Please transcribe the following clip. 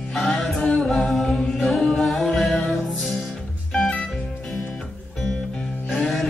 I don't want no one else.